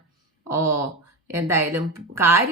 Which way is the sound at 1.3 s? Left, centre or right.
Centre.